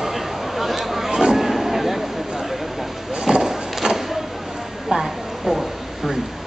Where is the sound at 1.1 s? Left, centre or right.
Centre.